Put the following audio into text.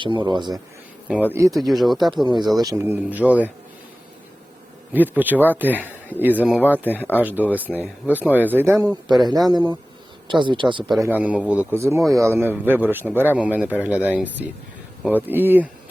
Морози. От, і тоді вже утеплимо і залишимо бджоли відпочивати і зимувати аж до весни. Весною зайдемо, переглянемо. Час від часу переглянемо вулику зимою, але ми виборочно беремо, ми не переглядаємо всі. От, і